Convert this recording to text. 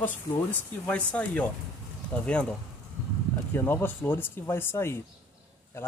Flores que vai sair, ó. Tá vendo, ó? Aqui é novas flores que vai sair. Ela